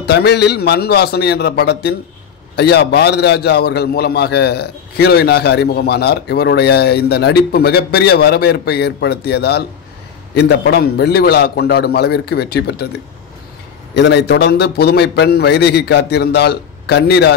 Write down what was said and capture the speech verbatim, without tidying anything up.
தமிழில் மண் வாசனை என்ற படத்தின் ஐயா பாரதிராஜா அவர்கள் மூலமாக ஹீரோயினாக அறிமுகமானார். இவருடைய இந்த நடிப்பு மிகப்பெரிய வரவேற்பை ஏற்படுத்தியதால் இந்த படம் வெள்ளி விழா கொண்டாடும் அளவிற்கு வெற்றி பெற்றது. இதனைத் தொடர்ந்து புதுமை பெண், வைதேகி காத்திருந்தாள், கன்னிரா.